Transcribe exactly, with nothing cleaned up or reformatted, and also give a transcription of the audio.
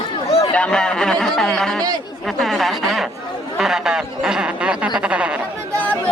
আমরা।